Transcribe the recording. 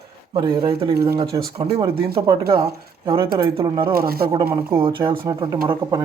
మరి రైతులు ఈ విధంగా చేసుకోండి. మరి దీంతో పాటుగా ఎవరైతే రైతులు ఉన్నారో వారంతా కూడా మనకు చేయాల్సినటువంటి మరొక పని.